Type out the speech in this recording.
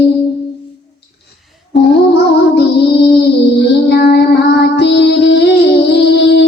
ও মদিনার মাটি রে।